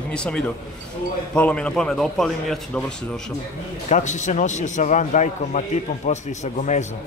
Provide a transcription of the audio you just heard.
Nisam video. Palo mi je na pamet da opalim i eto, dobro se završilo. Kako si se nosio sa Van Dijkom, Matipom, posle i sa Gomezom?